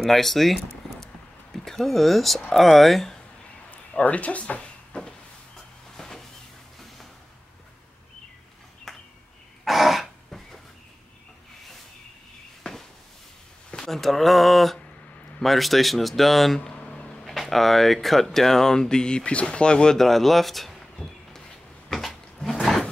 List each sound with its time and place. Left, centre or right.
0.0 s speech: centre
1.0 s a sound: centre
2.5 s speech: centre
4.0 s speech: left
4.9 s a sound: left
5.9 s vehicle: centre
8.9 s a sound: centre
9.7 s throat clearing: centre
12.6 s a sound: centre
15.4 s speech: centre; by 20.0 s left
20.0 s speech: centre
22.0 s drawer open or close: centre